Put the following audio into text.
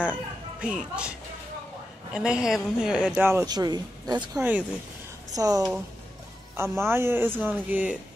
Peach. And they have them here at Dollar Tree. That's crazy. So Amaya is gonna get